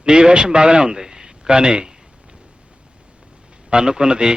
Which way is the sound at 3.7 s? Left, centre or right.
Right.